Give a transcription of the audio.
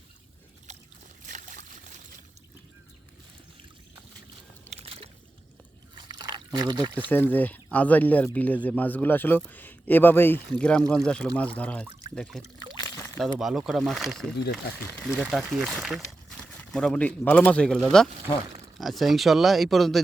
মূলত দেখতেছেন যে আজাইল্লার বিলে যে মাছগুলো আসলে এভাবেই গ্রামগঞ্জে আসলে মাছ ধরা হয়। দেখেন দাদা ভালো করা মাছ পাইছে, দুইটা টাকি এসেছে, মোটামুটি ভালো মাছ হয়ে গেল দাদা। হ্যাঁ। আচ্ছা ইনশাল্লাহ এই পর্যন্ত।